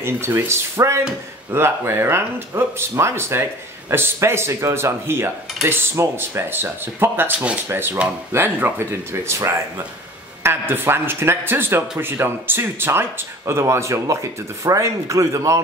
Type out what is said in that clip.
Into its frame, that way around. Oops, my mistake. A spacer goes on here, this small spacer. So pop that small spacer on, then drop it into its frame. Add the flange connectors, don't push it on too tight, otherwise you'll lock it to the frame. Glue them on.